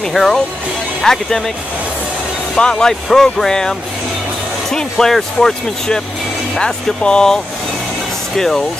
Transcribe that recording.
Herald Academic Spotlight Program, Team Player Sportsmanship, Basketball Skills.